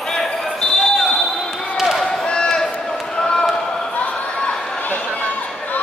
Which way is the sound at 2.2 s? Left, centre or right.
Left.